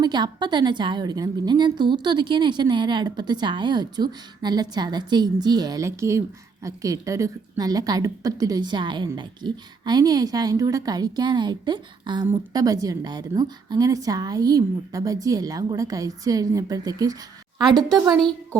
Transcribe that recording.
അമ്മയ്ക്ക് അപ്പം തന്നെ ചായ കുടിക്കണം. പിന്നെ ഞാൻ തൂത്തൊതുക്കിയതിന് ശേഷം നേരെ അടുപ്പത്ത് ചായ വെച്ചു. നല്ല ചതച്ച ഇഞ്ചി ഏലക്കയും ഒക്കെ ഇട്ടൊരു നല്ല കടുപ്പത്തിലൊരു ചായ ഉണ്ടാക്കി. അതിന് ശേഷം അതിന്റെ കൂടെ കഴിക്കാനായിട്ട് മുട്ട ബജി ഉണ്ടായിരുന്നു. അങ്ങനെ ചായയും മുട്ട ബജിയും എല്ലാം കൂടെ കഴിച്ച് കഴിഞ്ഞപ്പോഴത്തേക്ക് അടുത്ത പണി.